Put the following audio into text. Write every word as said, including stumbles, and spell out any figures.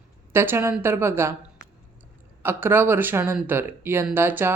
त्याच्यानंतर बघा, अकरा वर्षानंतर यंदाच्या.